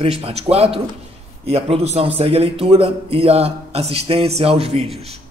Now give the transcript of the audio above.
3, parte 4, e a produção segue a leitura e a assistência aos vídeos.